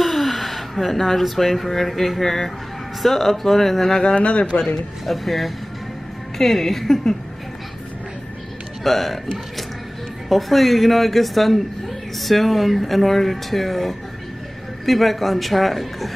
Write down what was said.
But now I'm just waiting for her to get here. Still uploading, and then I got another buddy up here, Katie. But hopefully, you know, it gets done soon in order to be back on track.